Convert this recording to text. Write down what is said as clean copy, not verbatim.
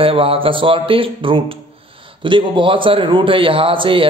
है वहाँ का शॉर्टेस्ट रूट। तो देखो बहुत सारे रूट है, यहाँ से।